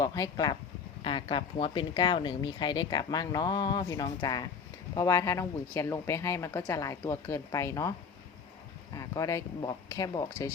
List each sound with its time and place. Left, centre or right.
0.0 s speech: centre
9.0 s speech: centre